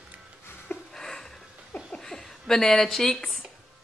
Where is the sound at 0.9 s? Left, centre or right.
Centre.